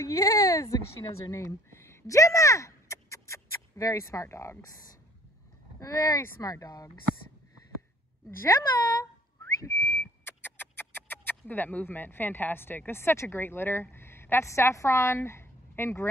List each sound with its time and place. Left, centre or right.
0.0 s speech: left
0.7 s speech: left
5.8 s speech: left
8.3 s speech: left
9.6 s whistling: left